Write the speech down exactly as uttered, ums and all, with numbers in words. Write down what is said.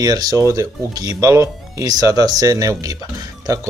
Jer se ovde ugibalo i sada se ne ugiba. Tako.